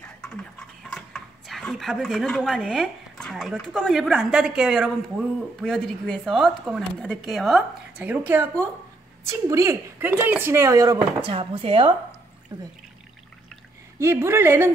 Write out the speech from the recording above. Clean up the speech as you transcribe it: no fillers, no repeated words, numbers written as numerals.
올려볼게요. 자, 이 밥을 내는 동안에, 자, 이거 뚜껑은 일부러 안 닫을게요. 여러분 보여드리기 위해서 뚜껑은 안 닫을게요. 자, 이렇게 하고 칡물이 굉장히 진해요, 여러분. 자, 보세요. 여기. 이 물을 내는